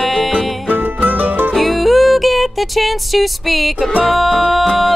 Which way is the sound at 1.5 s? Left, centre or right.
Centre.